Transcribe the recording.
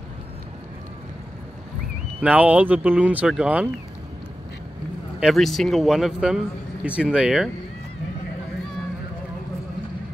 Now all the balloons are gone. Every single one of them is in the air.